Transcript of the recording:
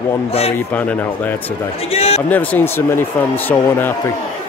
One Barry Bannan out there today. I've never seen so many fans so unhappy.